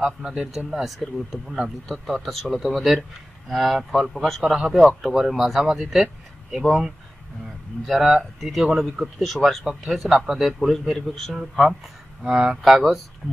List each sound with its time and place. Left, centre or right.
0.2 s speech: centre
4.4 s speech: centre
4.6 s speech: centre
8.0 s speech: centre
11.3 s speech: centre
12.6 s speech: centre